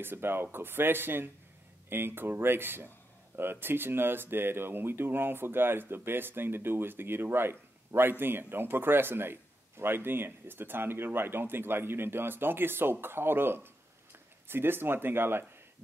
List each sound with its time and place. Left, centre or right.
0.0 s speech: right